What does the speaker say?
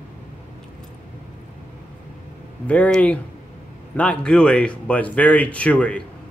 Very, not gooey, but it's very chewy.